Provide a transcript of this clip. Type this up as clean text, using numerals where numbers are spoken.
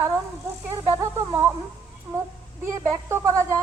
কারণ বুকের ব্যথা তো মুখ দিয়ে ব্যক্ত করা যায়।